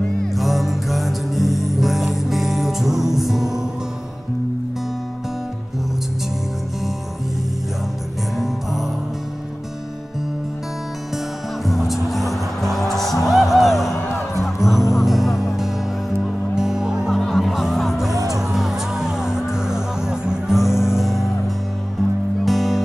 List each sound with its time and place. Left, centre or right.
0.3 s music: centre
8.4 s music: centre
11.6 s music: centre
17.2 s music: centre
18.1 s music: right
18.4 s music: centre
22.4 s music: centre